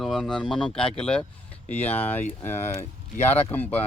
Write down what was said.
म्हणून काय केलं, यारा.